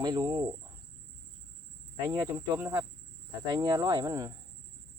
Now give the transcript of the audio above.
ไม่รู้ ใส่เหยื่อจมๆนะครับ ถ้าใส่เหยื่อร้อยมัน